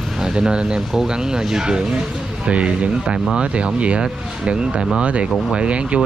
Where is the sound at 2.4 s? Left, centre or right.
Right.